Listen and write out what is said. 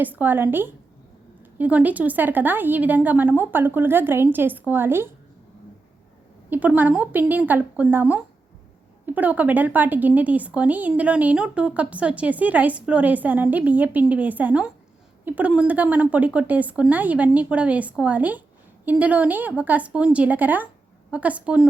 చేసుకోవాలండి. ఇదిగోండి చూసారు కదా, ఈ విధంగా మనము పలుకులుగా గ్రైండ్ చేసుకోవాలి. ఇప్పుడు మనము పిండిని కలుపుకుందాము. ఇప్పుడు ఒక వెడల్పాటి గిన్నె తీసుకొని ఇందులో నేను 2 కప్స్ వచ్చేసి రైస్ ఫ్లోర్ వేసానండి, బియ్య పిండి వేసాను. ఇప్పుడు ముందుగా మనం పొడి కొట్టేసుకున్న ఇవన్నీ కూడా వేసుకోవాలి. ఇందులోనే ఒక స్పూన్ జీలకర్ర, ఒక స్పూన్.